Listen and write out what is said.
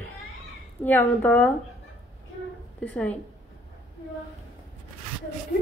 Ja, maar dat. Het zijn.